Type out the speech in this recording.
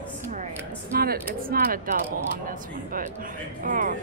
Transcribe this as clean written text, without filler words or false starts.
All right, it's not a double on this one, but oh.